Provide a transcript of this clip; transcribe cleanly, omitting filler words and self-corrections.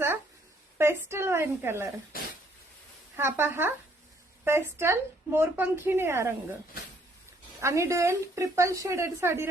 Pastel wine colour. हा पहा, pastel मोरपंखी निळा रंग आणि dual triple shaded sari.